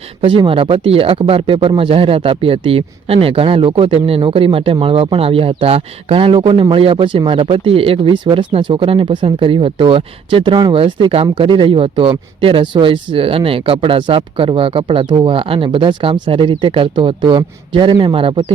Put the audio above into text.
પછી મારા પતિએ અખબાર પેપરમાં જાહેરાત આપી હતી અને ઘણા લોકો તેમને નોકરી માટે મળવા પણ આવ્યા હતા. ઘણા લોકોને મળ્યા પછી મારા પતિએ એક 20 વર્ષના છોકરાને પસંદ કર્યો હતો, જે 3 વર્ષથી કામ કરી રહ્યો હતો. તે રસોઈ અને કપડાં સાફ કરવા, કપડાં ધોવા અને બધા જ કામ સારી રીતે કરતો હતો. જ્યારે મેં મારા પતિ